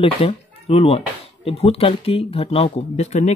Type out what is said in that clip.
देखते हैं रूल 1, तो भूतकाल की घटनाओं को व्यक्त करने।